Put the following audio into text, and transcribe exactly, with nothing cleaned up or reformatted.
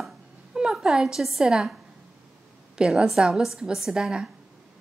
Uma parte será pelas aulas que você dará.